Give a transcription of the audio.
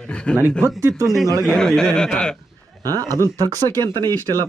ನನಗೆ ಗೊತ್ತಿತ್ತು ನಿನ್ನೊಳಗೆ ಏನೋ ಇದೆ ಅಂತ. ಅದನ್ನ ತಗ್ಸಕ್ಕೆ ಅಂತಾನೆ ಇಷ್ಟೆಲ್ಲ.